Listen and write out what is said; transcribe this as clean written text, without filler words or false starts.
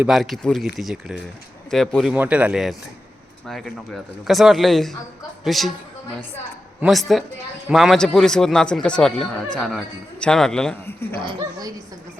बारकी पोरगी तिच्याकडे, त्या पोरी मोठे झाले आहेत. माझ्याकडे नको आता. कसं वाटलंय ऋषी? मस्त. मस्त. मामाच्या पोरीसोबत नाचून कसं वाटलं? हा, छान वाटलं. छान वाटलं ना?